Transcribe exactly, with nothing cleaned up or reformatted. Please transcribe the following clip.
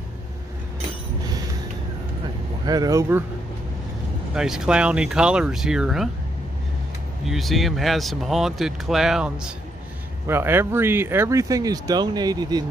All right, we'll head over. Nice clowny colors here, huh? Museum has some haunted clowns. Well, every everything is donated in.